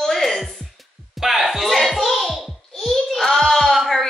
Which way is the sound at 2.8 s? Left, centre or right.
Centre.